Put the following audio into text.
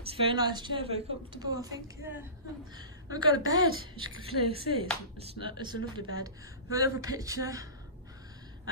It's a very nice chair, very comfortable, I think, yeah. We've got a bed, as you can clearly see. It's a lovely bed. We've got another picture.